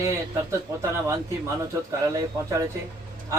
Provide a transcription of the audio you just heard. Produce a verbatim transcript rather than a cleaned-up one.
તરત જ પોતાના વાહનથી માનવજ્યોત કાર્યાલયે પહોંચાડે છે. આ.